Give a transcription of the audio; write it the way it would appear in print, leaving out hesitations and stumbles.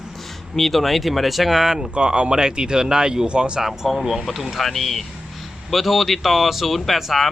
มีตัวไหนที่ไม่ได้ใช้งานก็เอามาแลกตีเทิร์นได้อยู่คลอง3คลองหลวงปทุมธานี เบอร์โทรติดต่อ 083